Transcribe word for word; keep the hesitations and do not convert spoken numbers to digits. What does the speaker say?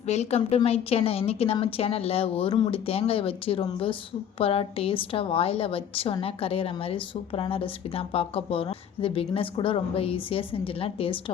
Welcome to my channel. இன்றைக்கி நம்ம சேனலில் ஒரு முடி தேங்காய் வச்சு ரொம்ப சூப்பராக டேஸ்ட்டாக வாயில் வச்சோன்னே கரையிற மாதிரி சூப்பரான ரெசிபி தான் பார்க்க போகிறோம். இது பிகினர்ஸ் கூட ரொம்ப ஈஸியாக செஞ்சிடலாம், டேஸ்ட்டாக.